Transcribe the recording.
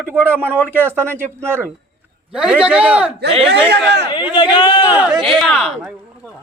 కూడా మన వాళ్ళకే వేస్తానని చెప్తున్నారు. జై జగన్! జై జగన్! జై జగన్! జై.